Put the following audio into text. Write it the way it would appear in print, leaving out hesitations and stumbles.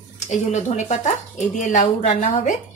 এই হলো ধনেপাতা, এই দিয়ে লাউ রান্না হবে।